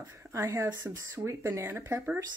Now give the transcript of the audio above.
I have some sweet banana peppers.